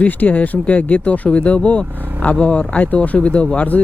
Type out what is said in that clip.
বৃষ্টি হয় এসমকে গেতে অসুবিধা হবো, আবার আইতে অসুবিধা হবো। আর যদি